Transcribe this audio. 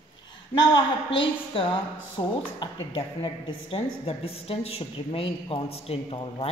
Now I have placed the source at a definite distance. The distance should remain constant, all right.